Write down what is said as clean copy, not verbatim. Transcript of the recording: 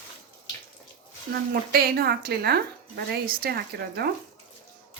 ನಾನು ಮೊಟ್ಟೆ ಏನೂ ಹಾಕಲಿಲ್ಲ, ಬರೀ ಇಷ್ಟೇ ಹಾಕಿರೋದು.